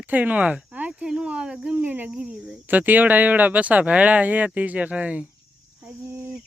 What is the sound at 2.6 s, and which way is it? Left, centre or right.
Speech, right.